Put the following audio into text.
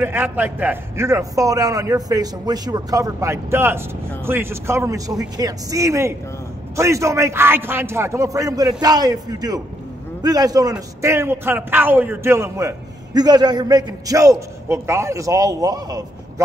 To act like that. You're going to fall down on your face and wish you were covered by dust. Please just cover me so he can't see me. Please don't make eye contact. I'm afraid I'm going to die if you do. You guys don't understand what kind of power you're dealing with. You guys are out here making jokes. Well, God is all love.